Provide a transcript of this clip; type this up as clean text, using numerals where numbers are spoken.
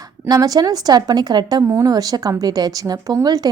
நம்ம channel start பண்ணி கரெக்டாக 3 வருஷம் கம்ப்ளீட் ஆயிடுச்சுங்க. பொங்கல்.